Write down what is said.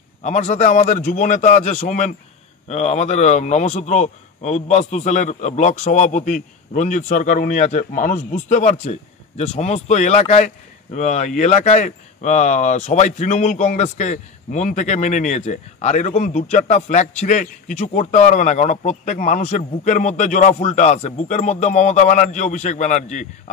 আমার সাথে আমাদের যুব নেতা আছে সৌমেন, আমাদের নমশূদ্র উদ্বাস্তু সেলের ব্লক সভাপতি রঞ্জিত সরকার উনি আছে। মানুষ বুঝতে পারছে যে সমস্ত এলাকায় সবাই তৃণমূল কংগ্রেসকে মন থেকে মেনে নিয়েছে। আর এরকম দু চারটা ফ্ল্যাগ ছিঁড়ে কিছু করতে পারবে না, কারণ প্রত্যেক মানুষের বুকের মধ্যে জোড়া ফুলটা আছে, বুকের মধ্যে মমতা ব্যানার্জি, অভিষেক ব্যানার্জি।